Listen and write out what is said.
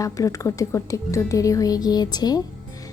Upload করতে করতে একটু দেরি হয়ে গিয়েছে।